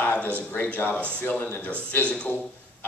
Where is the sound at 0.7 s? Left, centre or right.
Left.